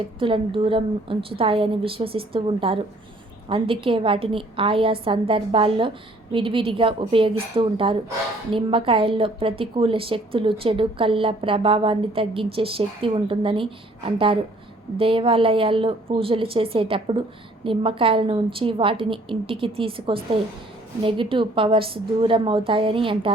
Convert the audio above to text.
శక్తులను దూరం ఉంచుతాయని విశ్వసిస్తూ ఉంటారు. అందుకే వాటిని ఆయా సందర్భాల్లో విడివిడిగా ఉపయోగిస్తూ ఉంటారు. నిమ్మకాయల్లో ప్రతికూల శక్తులు, చెడు కళ్ళ ప్రభావాన్ని తగ్గించే శక్తి ఉంటుందని అంటారు. దేవాలయాల్లో పూజలు చేసేటప్పుడు నిమ్మకాయలను ఉంచి వాటిని ఇంటికి తీసుకొస్తే నెగిటివ్ పవర్స్ దూరం అవుతాయని అంటారు.